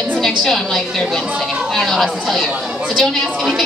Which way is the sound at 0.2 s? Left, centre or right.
Centre.